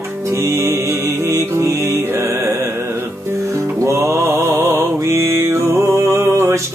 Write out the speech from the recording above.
Tikiel. Wowiush.